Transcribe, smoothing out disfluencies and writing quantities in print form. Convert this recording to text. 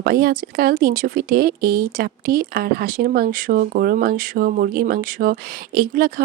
সবাই আজকাল 300 ফিটে এই চাপটি আর হাঁসের মাংস, গরুর মাংস, মুরগির মাংস এগুলা।